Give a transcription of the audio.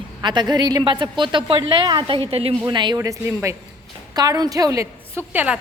आता घरी लिंबाचं पोतं पडलंय, आता इथं लिंबू नाही, एवढेच लिंब आहेत, काढून ठेवलेत सुकत्याला.